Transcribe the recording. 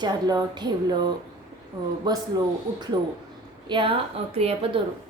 विचारलं, ठेवलं, बसलो, उठलो या क्रियापदावर.